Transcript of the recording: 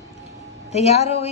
तैयार हो गई।